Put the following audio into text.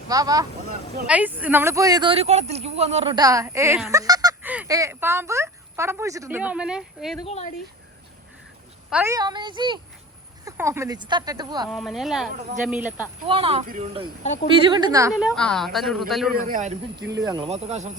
വാ വാ ഗൈസ്, നമ്മളിപ്പോ ഏതോ ഒരു കുളത്തിലേക്ക് പോവാന്ന് പറഞ്ഞിട്ടാ. പാമ്പ് പടം പൊഴിച്ചിട്ടുണ്ട്. ഓമനെ ഏത് കൊളാടി? പറയൂ ഓമനേച്ചി. ഓമനേച്ചി തട്ടിട്ട് പോവാ. ഓമനയല്ല, ജമീലത്ത. പോവാണോ? പിരിവുണ്ടെന്നാ? ആ, തല്ലുടുന്നു തല്ലുടുന്നു. ആരും പിടിക്കുന്നില്ല, ഞങ്ങൾ മാത്രം കാശ്.